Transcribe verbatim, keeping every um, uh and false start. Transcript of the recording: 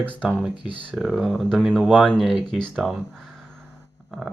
Там якісь е, домінування, якісь там.